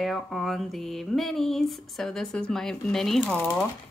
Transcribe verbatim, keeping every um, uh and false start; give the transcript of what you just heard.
On the minis. So this is my mini haul.